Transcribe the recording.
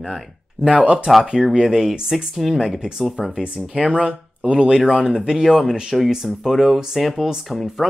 Now up top here, we have a 16 megapixel front-facing camera. A little later on in the video, I'm going to show you some photo samples coming from